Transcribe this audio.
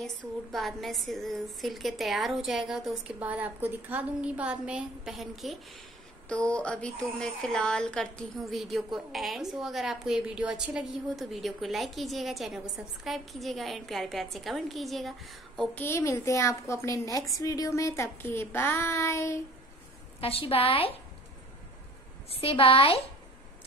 ये सूट बाद में सिल के तैयार हो जाएगा तो उसके बाद आपको दिखा दूंगी बाद में पहन के। तो अभी तो मैं फ़िलहाल करती हूँ वीडियो को एंड। सो अगर आपको ये वीडियो अच्छी लगी हो तो वीडियो को लाइक कीजिएगा, चैनल को सब्सक्राइब कीजिएगा एंड प्यारे प्यारे से कमेंट कीजिएगा। ओके, मिलते हैं आपको अपने नेक्स्ट वीडियो में, तब के लिए bye. Kashi bye, से बाय।